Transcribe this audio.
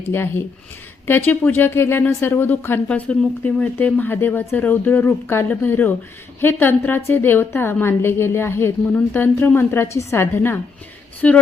आहे. त्याची पूजा केल्यानं सर्व दुःखांपासून मुक्ती मिळते. महादेवाचं रौद्र रूप कालभैरव हे तंत्राचे देवता मानले गेले आहेत. म्हणून तंत्रमंत्राची साधना.